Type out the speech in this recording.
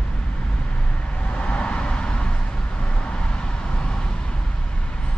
(no speech)